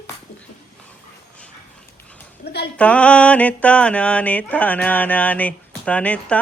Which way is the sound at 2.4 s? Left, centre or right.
Left.